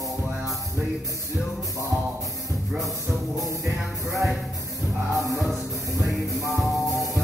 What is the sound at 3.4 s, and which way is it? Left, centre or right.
Music, right.